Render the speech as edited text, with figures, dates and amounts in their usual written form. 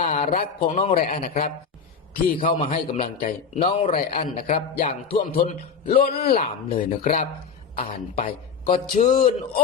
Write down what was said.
ารักของน้องไรอันนะครับ ที่เข้ามาให้กำลังใจน้องไรอันนะครับ อย่างท่วมท้นล้นหลามเลยนะครับ อ่านไปก็ชื่น